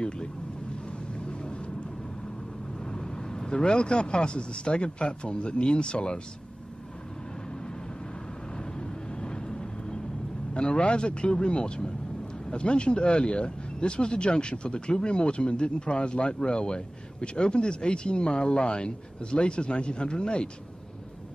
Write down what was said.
Bewdley. The railcar passes the staggered platforms at Neen Sollars and arrives at Cleobury Mortimer. As mentioned earlier, this was the junction for the Cleobury Mortimer and Ditton Priors Light Railway, which opened its 18-mile line as late as 1908.